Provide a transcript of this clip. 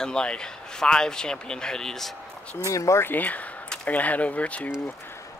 And like 5 Champion hoodies. So me and Marky are gonna head over to